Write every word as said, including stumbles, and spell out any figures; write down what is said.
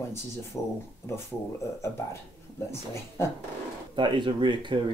Consequences of fall of a fall are, are bad, let's say. That is a reoccurring.